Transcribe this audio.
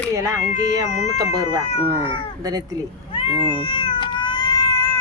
எல்லாம் அங்கேயே 350 ரூபா. இந்த நெத்திலி.